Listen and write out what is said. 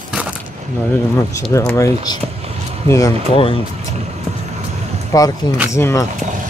Da vidimo će li ova ići. Idem po ovim parkinzima.